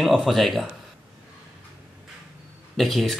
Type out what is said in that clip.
Of हो जाएगा। देखिए।